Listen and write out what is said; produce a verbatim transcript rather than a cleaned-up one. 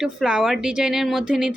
একটু ফ্লাওয়ার ডিজাইনের মধ্যে নিতে।